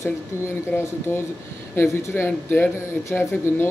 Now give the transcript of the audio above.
To increase those features and that traffic now.